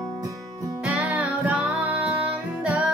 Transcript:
Out on the